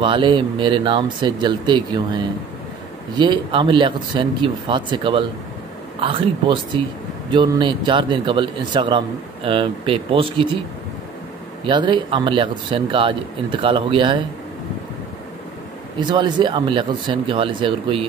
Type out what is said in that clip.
वाले मेरे नाम से जलते क्यों हैं। ये आमिर लियाकत हुसैन की वफ़ात से कबल आखिरी पोस्ट थी जो उन्होंने 4 दिन कबल इंस्टाग्राम पे पोस्ट की थी। याद रहे, आमिर लियाकत हुसैन का आज इंतकाल हो गया है। इस हवाले से आमिर लियाकत हुसैन के हवाले से अगर कोई।